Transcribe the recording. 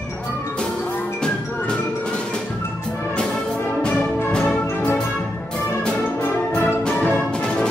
(no speech)